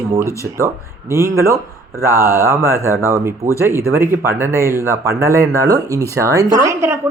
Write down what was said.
முடிச்சிட்டோம். நீங்களும் ராம நவமி பூஜை இது வரைக்கும் பண்ணலைன்னாலும் இனி சாயந்தரம்.